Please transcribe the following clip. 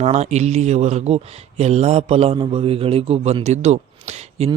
ಹಣ ಇಲ್ಲಿಯವರೆಗೂ ಎಲ್ಲ ಫಲಾನುಭವಿಗಳಿಗೂ ಬಂದಿದ್ದು, ಇನ್ನು.